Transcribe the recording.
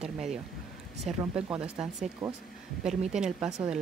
Intermedio. Se rompen cuando están secos, permiten el paso del